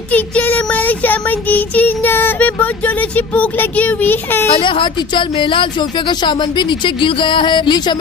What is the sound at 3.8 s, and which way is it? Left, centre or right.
Child singing, left.